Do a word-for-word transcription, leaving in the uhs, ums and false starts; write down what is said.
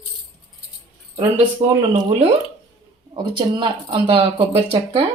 రెండు స్పూన్లు నువ్వులు, ఒక చిన్న అంత కొబ్బరి చెక్క.